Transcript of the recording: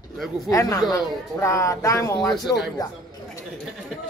Ɛna na koraa diamond wakyerɛ obi da.